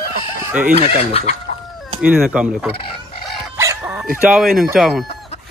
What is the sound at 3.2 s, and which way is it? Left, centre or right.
Chicken, centre.